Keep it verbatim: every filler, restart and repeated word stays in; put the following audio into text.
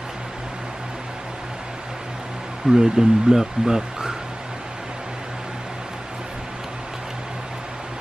Red and black back.